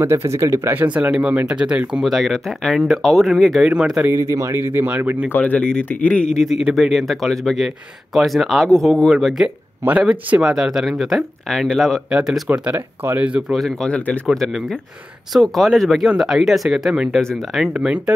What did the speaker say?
ಮತ್ತು physical depressions ಎಲ್ಲ ನಿಮ್ಮ ಮೆಂಟರ್ ಜೊತೆ ಹೇಳ್ಕೊಬೋದಾಗಿರುತ್ತೆ. ಆ್ಯಂಡ್ ಅವ್ರು ನಿಮಗೆ ಗೈಡ್ ಮಾಡ್ತಾರೆ, ಈ ರೀತಿ ಮಾಡಿ, ಈ ರೀತಿ ಮಾಡಬೇಡಿ, ನೀವು ಕಾಲೇಜಲ್ಲಿ ಈ ರೀತಿ ಇರಿ, ಈ ರೀತಿ ಇರಬೇಡಿ ಅಂತ ಕಾಲೇಜ್ ಬಗ್ಗೆ, ಕಾಲೇಜಿನ ಆಗು ಹೋಗುಗಳ ಬಗ್ಗೆ ಮನಬಿಚ್ಚಿ ಮಾತಾಡ್ತಾರೆ ನಿಮ್ಮ ಜೊತೆ. ಆ್ಯಂಡ್ ಎಲ್ಲ ಎಲ್ಲ ತಿಳಿಸ್ಕೊಡ್ತಾರೆ, ಕಾಲೇಜ್ದು pros and cons ಎಲ್ಲ ತಿಳಿಸ್ಕೊಡ್ತಾರೆ ನಿಮಗೆ. ಸೊ ಕಾಲೇಜ್ ಬಗ್ಗೆ ಒಂದು ಐಡಿಯಾ ಸಿಗುತ್ತೆ ಮೆಂಟರ್ಸಿಂದ. And mentors.